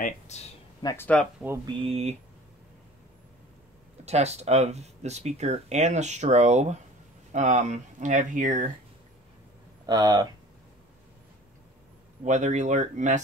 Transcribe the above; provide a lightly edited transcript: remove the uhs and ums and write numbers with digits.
Right. Next up will be a test of the speaker and the strobe. I have here weather alert.